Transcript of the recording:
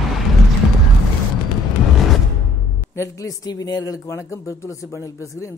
நெட்கிளிக்ஸ் TV நேயர்களுக்கு வணக்கம். பெருத்துளசி பணியில் பேசுகிறேன்.